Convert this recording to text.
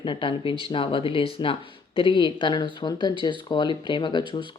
అనిపించినా, వదిలేసినా తిరిగి తనను సొంతం చేసుకోవాలి, ప్రేమగా చూసుకో.